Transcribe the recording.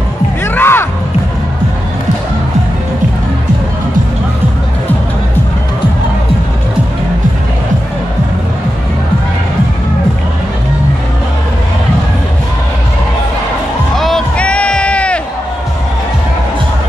Bira! Okay!